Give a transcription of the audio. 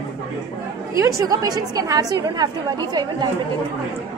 Even sugar patients can have, so you don't have to worry if you're even diabetic.